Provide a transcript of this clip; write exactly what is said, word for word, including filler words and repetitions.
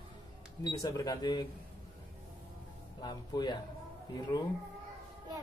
Ini bisa berganti lampu ya, biru. Ya.